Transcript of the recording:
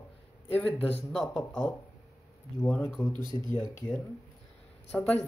If it does not pop out, you want to go to Cydia again. Sometimes